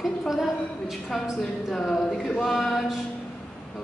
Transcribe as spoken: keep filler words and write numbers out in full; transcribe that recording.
Product, which comes with the liquid wash.